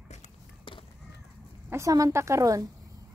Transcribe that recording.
Asa man ta karon?